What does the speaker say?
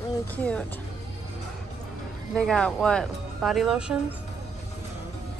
Really cute. They got what? Body lotions?